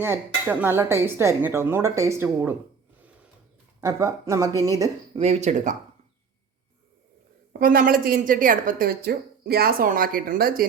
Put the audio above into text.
ഏറ്റവും നല്ല ടേസ്റ്റായിരിക്കും കേട്ടോ, ഒന്നുകൂടെ ടേസ്റ്റ് കൂടും. അപ്പോൾ നമുക്കിനി ഇത് വേവിച്ചെടുക്കാം. അപ്പോൾ നമ്മൾ ചീനിച്ചട്ടി അടുപ്പത്ത് വെച്ചു, ഗ്യാസ് ഓണാക്കിയിട്ടുണ്ട്.